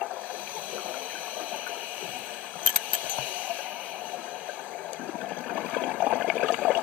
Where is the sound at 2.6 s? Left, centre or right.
Right.